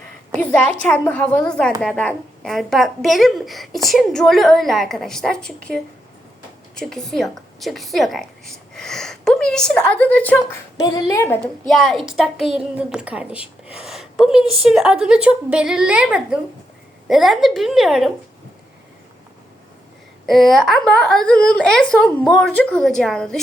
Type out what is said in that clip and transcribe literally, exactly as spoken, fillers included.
Güzel, kendini havalı zanneden. Yani ben, benim için rolü öyle arkadaşlar. Çünkü çünküsü yok. Çünküsü yok arkadaşlar. Bu minişin adını çok belirleyemedim. Ya iki dakika yerinde dur kardeşim. Bu minişin adını çok belirleyemedim. Neden de bilmiyorum. Ee, ama adının en son Morcuk olacağını.